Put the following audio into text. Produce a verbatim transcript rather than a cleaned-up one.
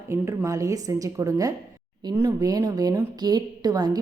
இன்று மாலையே செஞ்சு கொடுங்க. இன்னும் வேணும் வேணும் கேட்டு வாங்கி.